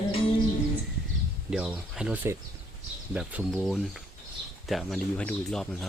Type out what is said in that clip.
เดี๋ยวให้รถเสร็จ แบบสมบูรณ์ จะมารีวิวให้ดูอีกรอบนึงครับ